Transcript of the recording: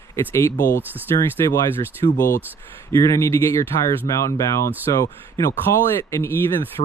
It's 8 bolts. The steering stabilizer is 2 bolts. You're gonna need to get your tires mountain balanced. So, you know, call it an even